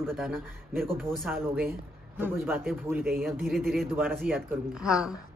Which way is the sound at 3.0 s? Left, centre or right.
Right.